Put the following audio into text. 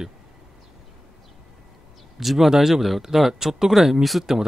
自分は大丈夫だよ。だからちょっとぐらいミスっても。